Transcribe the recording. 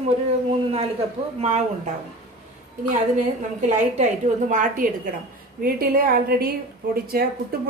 ഒരു 3-4 കപ്പ് മാവുണ്ടാവും. ഇനി അതിന് നമുക്ക് ലൈറ്റായിട്ട് ഒന്ന് വാട്ടിയെടുക്കണം. വീട്ടിൽ ആൾറെഡി പൊടിച്ച പുട്ട്.